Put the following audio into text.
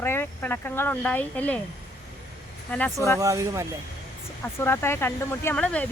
കുറേ പിണക്കങ്ങളുണ്ടായി അല്ലേ? അങ്ങനെ സ്വാഭാവികമല്ലേ. അസുറാത്തായെ കണ്ടുമുട്ടി. നമ്മൾ.